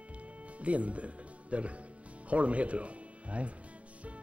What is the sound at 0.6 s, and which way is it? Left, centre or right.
Speech, right.